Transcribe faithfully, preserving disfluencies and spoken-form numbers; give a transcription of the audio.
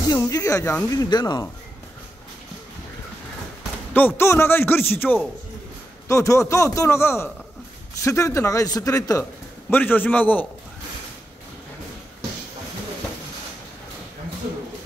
움직여야지. 안 움직이면 되나? 또, 또 나가야지. 그렇지, 또. 또 좋아. 또, 또 나가. 스트레이트 나가야지, 스트레이트. 머리 조심하고.